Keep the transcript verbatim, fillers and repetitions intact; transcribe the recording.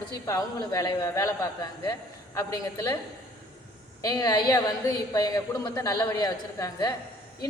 இப்போ அவங்களும் வேலை வேலை பார்க்காங்க. அப்படிங்கிறதுல எங்கள் ஐயா வந்து இப்போ எங்கள் குடும்பத்தை நல்லபடியாக வச்சுருக்காங்க.